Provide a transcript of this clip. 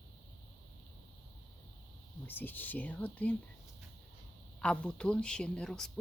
Ось іще один. А бутон ще не розпустився.